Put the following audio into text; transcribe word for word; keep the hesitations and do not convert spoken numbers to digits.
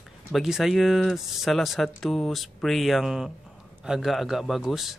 Bagi saya, salah satu spray yang agak-agak bagus.